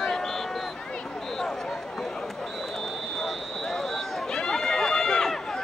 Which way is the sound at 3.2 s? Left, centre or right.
Centre.